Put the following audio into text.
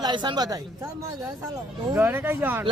Licence બતાવી. ઘરે કઈ જવાનું?